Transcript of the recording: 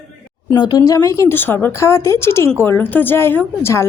নতুন জামাই কিন্তু শরবত খাওয়াতে চিটিং করলো। তো যাই হোক, ঝাল।